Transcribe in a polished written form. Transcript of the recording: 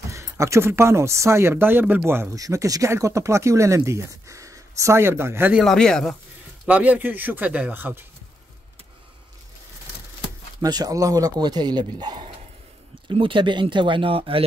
راك تشوف ال panneau صاير داير بال bois rouge، ما كاش كاع ال contreplaqué ولا l'MDF، صاير داير. هذه l'arrière، l'arrière شوف دايرة خاوتي، ما شاء الله ولا قوة الا بالله. المتابعين تاعنا على.